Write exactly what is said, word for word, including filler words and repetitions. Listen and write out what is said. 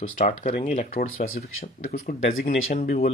तो स्टार्ट करेंगे electrode specification. देखो, उसको डेजिग्नेशन भी बोले।